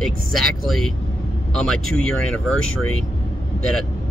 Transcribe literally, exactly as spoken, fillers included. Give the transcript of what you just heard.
Exactly on my two-year anniversary that.